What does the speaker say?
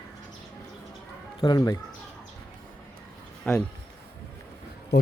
চলেন ভাই, আইন।